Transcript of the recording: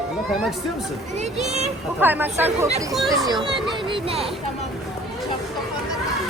Buna kaymak istiyor musun? O kaymaktan korktu, istemiyor. Tamam.